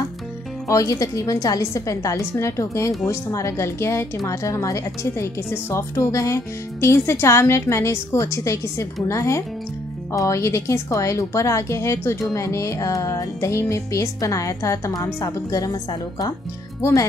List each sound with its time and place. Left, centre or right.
0.7 s music: left
3.1 s speech: left
4.3 s music: left
5.5 s speech: left
9.0 s music: left
15.0 s a woman's voice: left